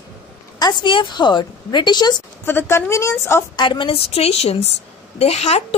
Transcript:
As we have heard, Britishers, for the convenience of administrations, they had to